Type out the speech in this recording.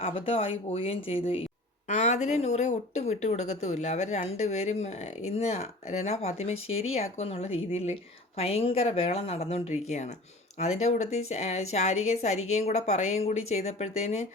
അബദ്ധമായി പോവുകയും ചെയ്തു. ആദിലെ നൂറെ ഒട്ടും വിട്ടുകൊടുക്കത്തുമില്ല. അവർ രണ്ടുപേരും ഇന്ന് രന ഫാത്തിമ ശരിയാക്കുമെന്നുള്ള രീതിയിൽ ഭയങ്കര ബഹളം നടന്നുകൊണ്ടിരിക്കുകയാണ്. അതിന്റെ കൂട്ടത്തിൽ ശാരികയും സരികയും കൂടെ പറയുകയും കൂടി ചെയ്തപ്പോഴത്തേന്.